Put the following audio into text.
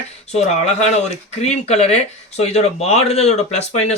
So ஒரு அழகான ஒரு cream colour. So இதோட பார்டர் தான் இதோட ப்ளஸ் பாயிண்ட்.